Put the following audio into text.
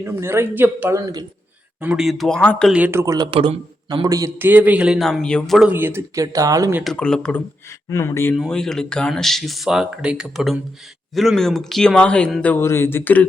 இன்னும் நிறைய பலன்கள், நம்முடைய துஆக்கள் ஏற்றுக்கொள்ளப்படும், நம்முடைய தேவைகளை நாம் எவ்வளவு எது கேட்டாலும் ஏற்றுக்கொள்ளப்படும், நம்முடைய நோய்களுக்கான ஷிஃபா கிடைக்கப்படும். இதிலும் மிக முக்கியமாக இந்த ஒரு திக்ரு.